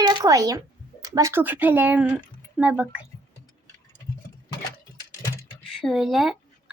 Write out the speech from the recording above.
Şöyle koyayım. Başka küpelerime bakayım. Şöyle.